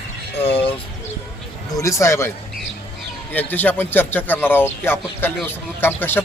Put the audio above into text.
ढोले साहेब आहेत, यांच्याशी आपण चर्चा करणार आहोत की आपत्कालीन व्यवस्थापन काम कशा.